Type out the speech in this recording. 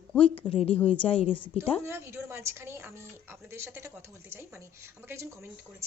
Quick ready হয়ে যায় এই রেসিপিটা। তো বন্ধুরা, ভিডিওর মাঝখানে আমি আপনাদের সাথে একটা কথা বলতে চাই। মানে আমাকে একজন কমেন্ট করেছে।